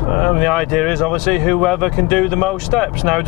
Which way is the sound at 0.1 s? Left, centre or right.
Centre.